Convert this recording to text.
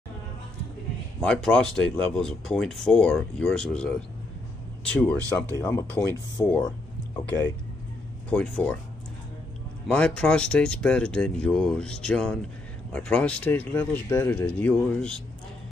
My prostate level is a 0.4. Yours was a 2 or something. I'm a 0.4, okay? 0.4. My prostate's better than yours, John. My prostate level's better than yours.